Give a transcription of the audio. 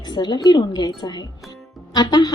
मिक्सरला फिरवून घ्यायचा आहे. आता.